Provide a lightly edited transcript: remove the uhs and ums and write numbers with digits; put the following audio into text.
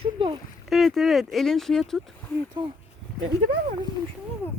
Şurada. Evet, elin suya tut. İyi, tamam. Eldiven var, bir şey olmaz.